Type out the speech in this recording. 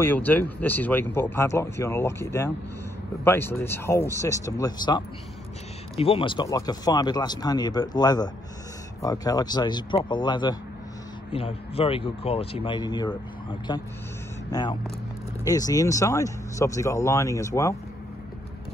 You'll do, this is where you can put a padlock if you want to lock it down. But basically this whole system lifts up. You've almost got like a fiberglass pannier, but leather. Okay, like I say, this is proper leather, you know, very good quality, made in Europe. Okay, now here's the inside. It's obviously got a lining as well.